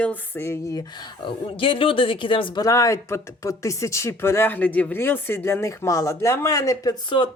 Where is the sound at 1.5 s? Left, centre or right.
Left.